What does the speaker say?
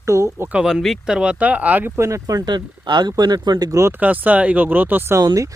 ఒక 1 వీక్ తర్వాత ఆగిపోయినటువంటి గ్రోత్ కాస్త ఇక గ్రోత్ వస్తూ ఉంది.